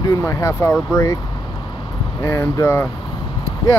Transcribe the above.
Doing my half-hour break, and yeah.